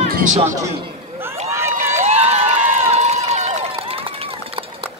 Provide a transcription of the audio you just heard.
Keyshawn King.